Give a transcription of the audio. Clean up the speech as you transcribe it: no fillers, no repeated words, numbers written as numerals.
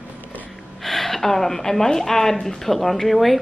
I might put laundry away.